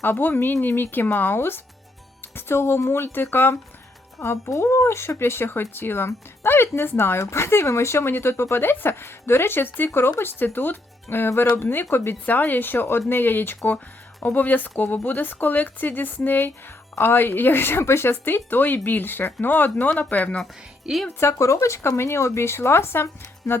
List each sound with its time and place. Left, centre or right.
0.0 s speech: left
4.4 s speech: left
20.9 s speech: centre
21.2 s speech: left